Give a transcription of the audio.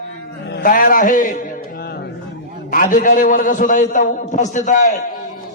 तयार आहे. अधिकारी वर्ग सुद्धा इथं उपस्थित आहे.